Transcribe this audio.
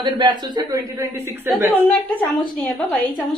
আমাদের ব্যাচ হচ্ছে 2026 এর ব্যাচ। অন্য একটা চামচ নিয়ে বাবা, এই চামচ।